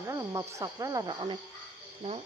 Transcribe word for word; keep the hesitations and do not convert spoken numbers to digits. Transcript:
Rất là mộc sọc rất là rõ này. Đó.